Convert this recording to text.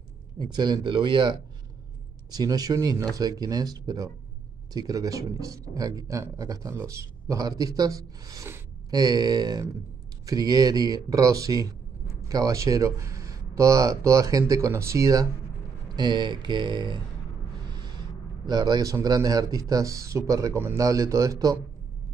Excelente, lo voy a... Si no es Yunis, no sé quién es, pero sí creo que es Yunis. Acá están los artistas. Frigeri, Rossi, Caballero, toda gente conocida, que la verdad que son grandes artistas, súper recomendable todo esto.